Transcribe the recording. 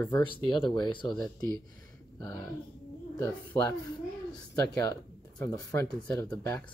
Reverse the other way so that the flap stuck out from the front instead of the back.